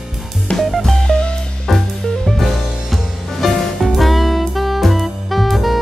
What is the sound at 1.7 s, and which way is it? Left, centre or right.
Music, centre.